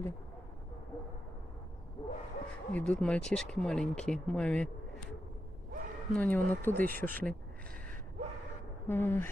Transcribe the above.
Идут мальчишки маленькие маме. Но они вон оттуда еще шли.